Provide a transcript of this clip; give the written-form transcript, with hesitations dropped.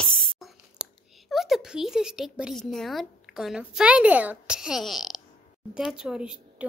It was the police stick, but he's not gonna find out. That's what he's doing.